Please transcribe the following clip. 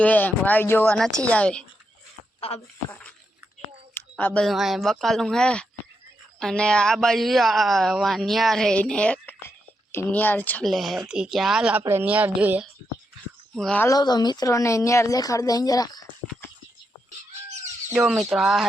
વાવ જોવા નથી જ આવે. આ બધું અહીંયા બકાલું હે અને આ બાજુ આ ન્યાર હે, એને એક ન્યાર છલે હે. તી કે હાલ આપણે ન્યાર જોઈએ. હાલો તો મિત્રોને ન્યાર દેખાડ દઈ જરાક. જો મિત્રો, આ.